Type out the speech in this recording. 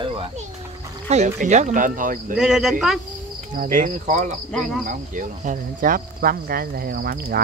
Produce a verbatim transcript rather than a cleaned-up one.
Hay cái rớt tên thôi. Đừng đừng con. Kiến khó lắm, kiến mà không chịu đâu. Đây là nó chớp bấm cái này còn bấm rồi.